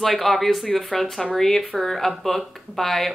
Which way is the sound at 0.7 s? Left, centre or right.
Centre.